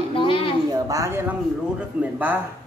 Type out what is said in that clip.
Lu nhớ ba chứ lắm, lu rất mến ba.